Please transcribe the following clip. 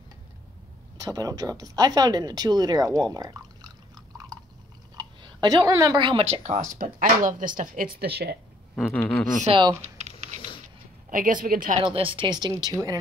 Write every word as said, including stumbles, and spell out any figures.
Let's hope I don't drop this. I found it in a two liter at Walmart. I don't remember how much it cost, but I love this stuff. It's the shit. So, I guess we could title this Tasting Two.